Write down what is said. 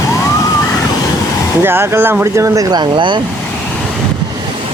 இங்கே ஆட்கள்லாம் பிடிச்சி வந்துக்கிறாங்களா?